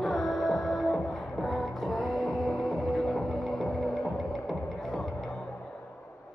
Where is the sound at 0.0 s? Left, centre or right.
Centre.